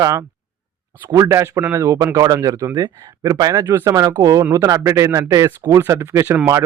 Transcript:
School dash board అనేది open కావడం జరుగుతుంది. మీరు పైన చూస్తే మనకు నూతన అప్డేట్ ఏంటంటే school certification module.